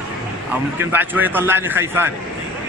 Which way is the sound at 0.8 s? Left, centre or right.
Centre.